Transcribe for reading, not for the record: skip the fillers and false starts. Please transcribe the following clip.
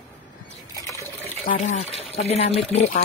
Para pag ginamit bukas,